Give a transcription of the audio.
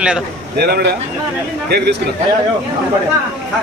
లేదు. కేక్ తీసుకున్నా.